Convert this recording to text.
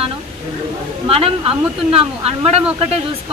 మనం అమ్ముతున్నాము, అమ్మడం ఒకటే చూసుకో.